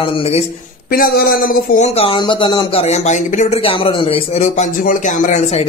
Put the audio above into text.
കാണുന്നുണ്ട് ഗൈസ്. പിന്നെ അതുപോലെ തന്നെ നമുക്ക് ഫോൺ കാണുമ്പോൾ തന്നെ നമുക്കറിയാം ഭയങ്കര. പിന്നെ ഇവിടെ ഒരു ക്യാമറ വരുന്നുണ്ട് ഗൈസ്, ഒരു പഞ്ച് ഹോൾ ക്യാമറയാണ് സൈഡിൽ.